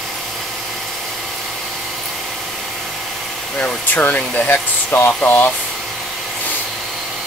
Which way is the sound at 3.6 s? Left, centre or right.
Left.